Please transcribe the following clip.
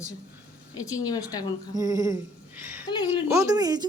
এই চিংড়ি মাছটা এখন খা। তাহলে এগুলো ও তুমি এই।